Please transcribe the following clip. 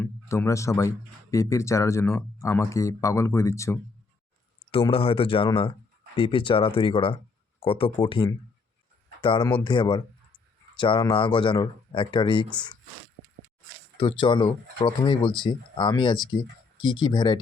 তোমরা সবাই পেঁপের চারার জন্য আমাকে পাগল করে দিচ্ছ। তোমরা হয়তো জানো না পেঁপে চারা তৈরি করা কত কঠিন, তার মধ্যে আবার চারা না গজানোর একটা রিস্ক। তো চলো প্রথমেই বলছি আমি আজকে কী কী ভ্যারাইটি।